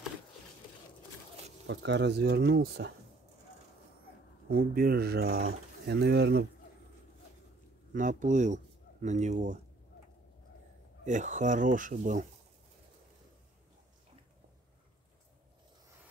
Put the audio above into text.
Пока развернулся, убежал. Я, наверное, наплыл на него. Эх, хороший был.